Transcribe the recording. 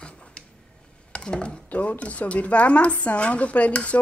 Todo dissolvido. Vai amassando para ele.